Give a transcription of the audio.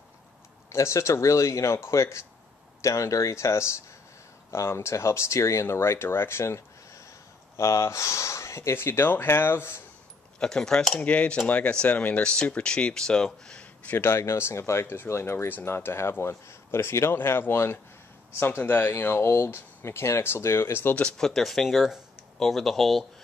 That's just a really, quick down and dirty test to help steer you in the right direction. If you don't have a compression gauge, and like I said, I mean, they're super cheap, so if you're diagnosing a bike, there's really no reason not to have one. But if you don't have one, something that, old mechanics will do is they'll just put their finger over the hole.